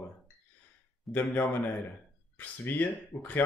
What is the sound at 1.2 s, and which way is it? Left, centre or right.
Speech, left.